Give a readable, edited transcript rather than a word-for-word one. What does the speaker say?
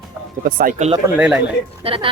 तिथं सायकलला पण लय लाईन आहे. तर आता.